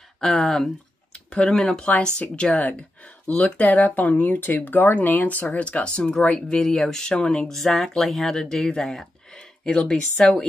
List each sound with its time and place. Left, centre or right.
0.2 s speech: centre
2.1 s speech: left